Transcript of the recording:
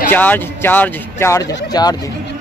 Charge charge charge charge.